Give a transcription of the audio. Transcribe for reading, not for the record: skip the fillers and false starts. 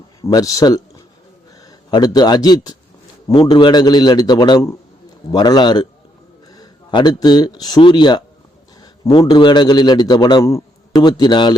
மெர்சல். அடுத்து அஜித் 3 வேடங்களில் நடித்த படம் வரலாறு. அடுத்து சூர்யா 3 வேடங்களில் நடித்த படம் 24.